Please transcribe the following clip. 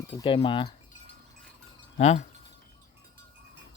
ตกใจหมา ฮะ